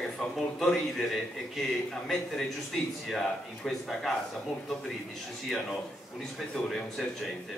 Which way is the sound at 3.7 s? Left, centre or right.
Centre.